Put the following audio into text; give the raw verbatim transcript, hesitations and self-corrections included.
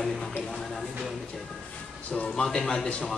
Gamit ang kailangan namin doon, et cetera. So, Mountain Madness yung.